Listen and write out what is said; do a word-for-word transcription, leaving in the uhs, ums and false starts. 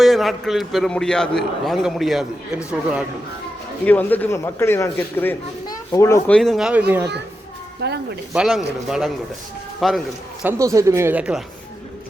நாட்களில் பெற முடியாது, வாங்க முடியாது என்று சொல்கிறார்கள். இங்கே வந்திருக்கிற மக்களை நான் கேட்கிறேன், உங்களோட කොයින්ද ආවේ මෙහාට? Balangoda. Balangoda, Balangoda. பாருங்கள், සන්තෝෂයිද මේ දැකලා?